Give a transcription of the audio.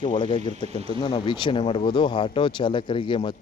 ಒಳಗಾಗಿರ್ತಕ್ಕಂಥದ್ದನ್ನ ನಾವು ವೀಕ್ಷಣೆ ಮಾಡ್ಬೋದು. ಆಟೋ ಚಾಲಕರಿಗೆ ಮತ್ತು.